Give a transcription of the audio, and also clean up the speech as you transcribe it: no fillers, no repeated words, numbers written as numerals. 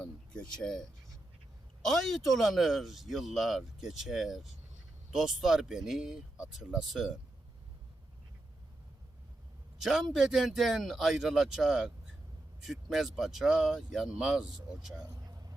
Göçer. Ay dolanır, yıllar geçer. Dostlar beni hatırlasın. Can bedenden ayrılacak, tütmez baca, yanmaz ocak.